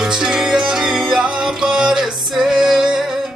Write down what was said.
Dia me aparecer.